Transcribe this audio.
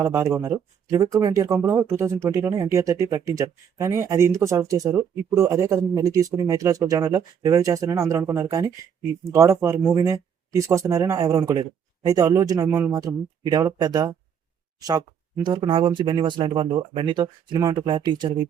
బాధగా ఉన్నారు. త్రివిక్రమ్ ఎన్టీఆర్ కాంబోలో 2020లోనే ఎన్టీఆర్ 30 ప్రకటించారు. కానీ అది ఎందుకు సాల్వ్ చేశారు. ఇప్పుడు అదే కథను మళ్ళీ తీసుకుని మైథలాజికల్ జానర్లో రివైవ్ చేస్తారని అందరూ అనుకున్నారు. కానీ ఈ God of war మూవీనే తీసుకొస్తున్నారని ఎవరు అనుకోలేదు. అయితే అల్లు అర్జున్ అభిమానులు మాత్రం ఈ డెవలప్ పెద్ద షాక్. ఇంతవరకు నాగవంశీ, బన్నీ వాసు లాంటి వాళ్ళు బన్నీతో సినిమా అంటూ క్లారిటీ ఇచ్చారు.